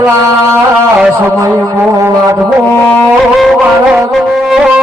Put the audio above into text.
સમયમાં આઠમો માર્ગ.